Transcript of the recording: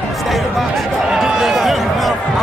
Stack the box.